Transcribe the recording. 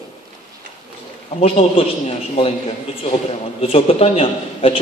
А можна уточнення ще маленьке до цього прямо, до цього питання? А чи